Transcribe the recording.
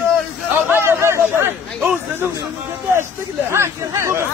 اوزن اوزن قداش تقلع.